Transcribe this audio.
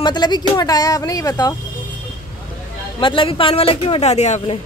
मतलब ही क्यों हटाया आपने, ये बताओ? मतलब ही पान वाला क्यों हटा दिया आपने?